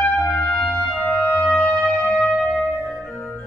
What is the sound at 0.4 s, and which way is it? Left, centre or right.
Trumpet, left.